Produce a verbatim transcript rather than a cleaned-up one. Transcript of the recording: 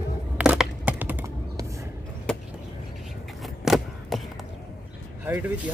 Height भी।